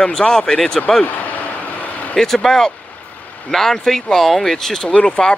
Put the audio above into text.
Comes off and it's a boat. It's about 9 feet long. It's just a little fiber.